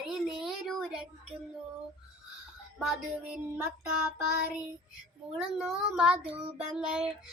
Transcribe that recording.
നേരുരയ്ക്കുന്നു. മധുവിൻ മത്താപ്പാറി മൂളുന്നു മധുപങ്ങൾ.